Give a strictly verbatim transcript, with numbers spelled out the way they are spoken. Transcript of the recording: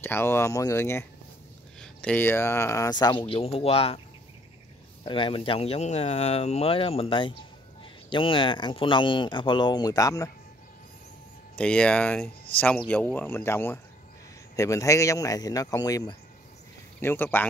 Chào mọi người nha. Thì uh, sau một vụ hôm qua, lần này mình trồng giống uh, mới đó mình đây, giống uh, ăn phú nông Apollo mười tám đó. Thì uh, sau một vụ mình trồng thì mình thấy cái giống này thì nó không im mà. Nếu các bạn